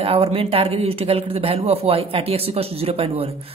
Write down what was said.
Our main target is to calculate the value of y at x equals to 0.1.